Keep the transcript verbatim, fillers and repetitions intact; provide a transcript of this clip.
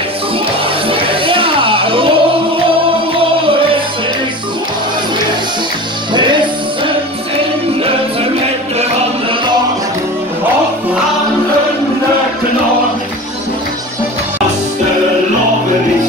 Ja, oh, is het is het in het midden van de dag of aan een knok. Vastelaovend is.